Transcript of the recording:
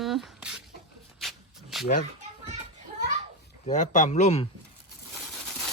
เหลือปั๊มลม